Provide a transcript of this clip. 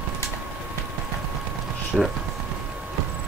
Shit.